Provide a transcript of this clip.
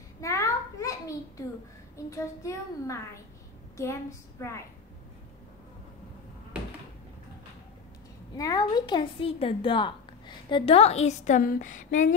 Now let me to introduce my game sprite. Now we can see the dog. The dog is the menu.